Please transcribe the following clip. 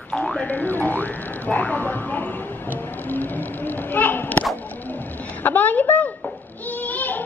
Apa lagi, Bang?